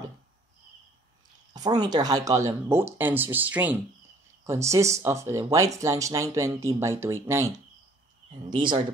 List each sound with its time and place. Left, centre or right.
1.5 s speech: centre